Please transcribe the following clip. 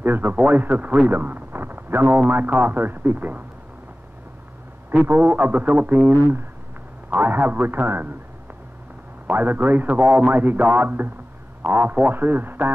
Is the voice of freedom, General MacArthur speaking. People of the Philippines, I have returned. By the grace of Almighty God, our forces stand.